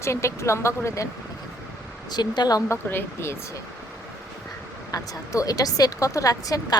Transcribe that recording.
চেনটা একটু লম্বা করে দেন, চেনটা লম্বা করে দিয়েছে। আচ্ছা, তো এটার সেট কত রাখছেন?